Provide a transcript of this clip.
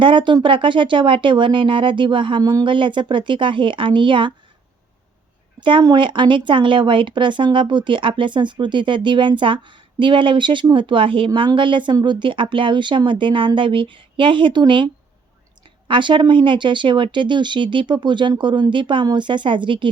अंधारातून प्रकाशाच्या वाटेवर नेणारा दिवा हा मांगल्याचं प्रतीक आहे आणि त्यामुळे अनेक चांगल्या वाईट प्रसंगाभोवती आपल्या संस्कृतीत दिव्याला विशेष महत्त्व आहे. मांगल्य समृद्धी आपल्या आयुष्यामध्ये नांदावी या हेतूने आषाढ महिन्याच्या शेवटच्या दिवशी दीपपूजन करून दीप अमावस्या साजरी केली.